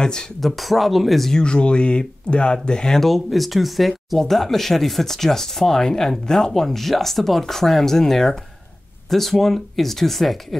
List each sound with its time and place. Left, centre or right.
0.0 s speech: centre
0.4 s speech: centre
1.3 s speech: left
3.1 s speech: centre